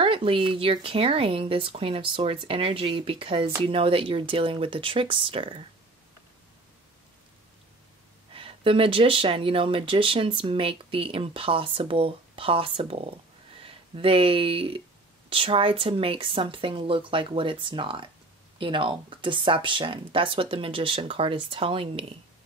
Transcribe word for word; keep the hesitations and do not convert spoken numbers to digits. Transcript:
Currently, you're carrying this Queen of Swords energy because you know that you're dealing with the trickster. The Magician, you know, magicians make the impossible possible. They try to make something look like what it's not, you know, deception. That's what the Magician card is telling me.